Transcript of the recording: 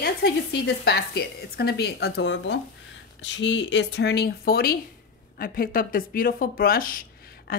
Until you see this basket, it's gonna be adorable. She is turning 40. I picked up this beautiful brush.